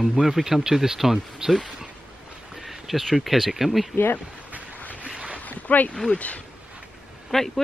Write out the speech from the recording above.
And where have we come to this time, Sue? Just through Keswick, haven't we? Yep. Great Wood. Great Wood.